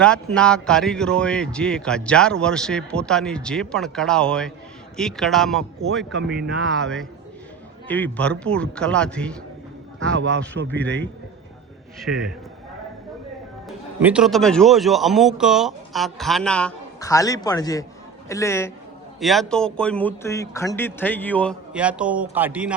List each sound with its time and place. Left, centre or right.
0.0 s a man's voice: centre
10.2 s a man's voice: right
11.9 s a man's voice: centre
13.7 s a man's voice: centre